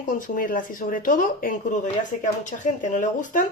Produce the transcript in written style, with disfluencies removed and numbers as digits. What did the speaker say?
Consumirlas y sobre todo en crudo. Ya sé que a mucha gente no le gustan.